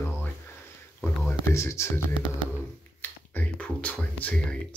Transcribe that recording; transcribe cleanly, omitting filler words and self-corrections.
When I visited in April 2018.